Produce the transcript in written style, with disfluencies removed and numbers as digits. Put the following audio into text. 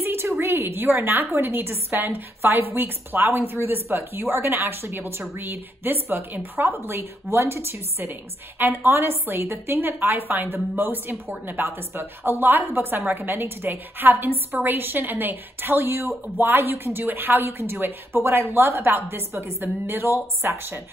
To read. You are not going to need to spend 5 weeks plowing through this book. You are going to actually be able to read this book in probably 1 to 2 sittings. And honestly, the thing that I find the most important about this book, a lot of the books I'm recommending today have inspiration and they tell you why you can do it, how you can do it. But what I love about this book is the middle section.